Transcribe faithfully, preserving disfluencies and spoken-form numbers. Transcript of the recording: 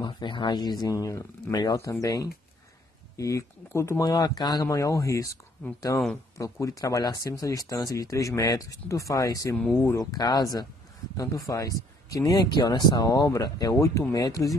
Uma ferragemzinha melhor também. E quanto maior a carga, maior o risco. Então, procure trabalhar sempre essa distância de três metros. Tanto faz ser muro ou casa, tanto faz. Que nem aqui, ó, nessa obra é oito metros e